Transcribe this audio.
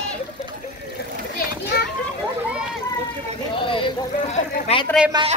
May.